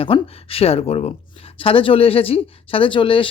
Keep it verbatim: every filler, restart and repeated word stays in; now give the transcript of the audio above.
এখন শেয়ার করব। ছাদে চলে এসেছি। ছাদে চলে এসে।